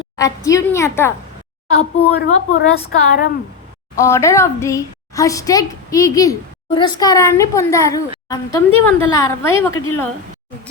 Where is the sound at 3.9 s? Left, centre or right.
Centre.